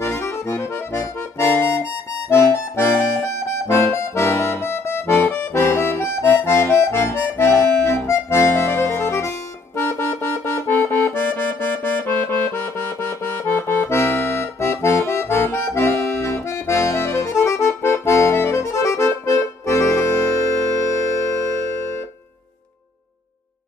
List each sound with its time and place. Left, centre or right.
0.0 s accordion: left